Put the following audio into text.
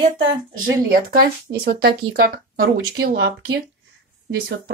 Это жилетка. Здесь вот такие, как ручки, лапки. Здесь вот.